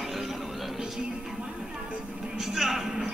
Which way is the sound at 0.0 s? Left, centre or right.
Centre.